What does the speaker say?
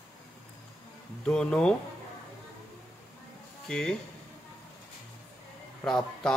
दोनों के प्राप्तांक।